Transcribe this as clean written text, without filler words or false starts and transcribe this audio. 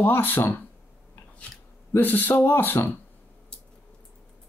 Awesome. This is so awesome.